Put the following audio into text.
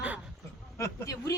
이제 우리.